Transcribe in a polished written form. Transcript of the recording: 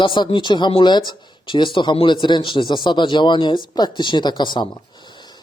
Zasadniczy hamulec, czy jest to hamulec ręczny, zasada działania jest praktycznie taka sama.